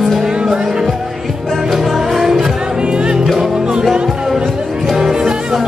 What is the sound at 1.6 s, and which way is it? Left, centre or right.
Music, centre.